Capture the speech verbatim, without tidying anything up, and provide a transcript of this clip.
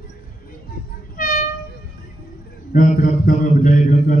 Dan tengah pertama berjaya dilakukan.